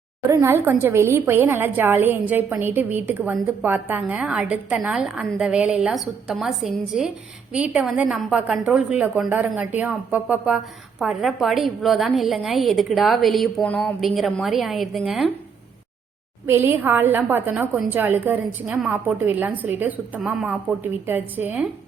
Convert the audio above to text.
ஒரு நாள் கொஞ்சம் வெளியே போய் நல்லா ஜாலியாக என்ஜாய் பண்ணிட்டு வீட்டுக்கு வந்து பார்த்தாங்க. அடுத்த நாள் அந்த வேலையெல்லாம் சுத்தமாக செஞ்சு வீட்டை வந்து நம்ம கண்ட்ரோல்குள்ளே கொண்டாருங்காட்டியும் அப்பப்பப்பா படுற பாடு இவ்வளோதான் இல்லைங்க, எதுக்குடா வெளியே போனோம் அப்படிங்கிற மாதிரி ஆயிடுதுங்க. வெளியே ஹால்லாம் பார்த்தோன்னா கொஞ்சம் அழுக்காக இருந்துச்சுங்க. மா போட்டு விடலான்னு சொல்லிட்டு சுத்தமாக மா போட்டு விட்டாச்சு.